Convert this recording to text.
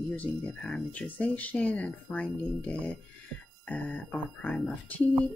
Using the parametrization and finding the R prime of t.